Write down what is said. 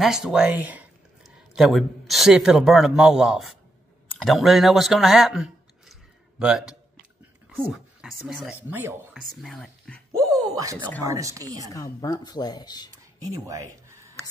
That's the way that we see if it'll burn a mole off. I don't really know what's going to happen, but whew, I smell it. Smell. I smell it. Whoa, I smell burning skin. It's called burnt flesh. Anyway.